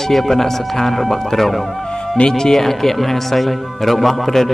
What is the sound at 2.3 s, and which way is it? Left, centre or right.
Speech, centre.